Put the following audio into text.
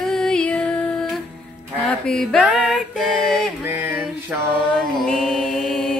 You. Happy birthday, Mencholi.